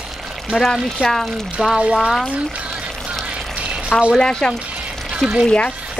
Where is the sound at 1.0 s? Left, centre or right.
Right.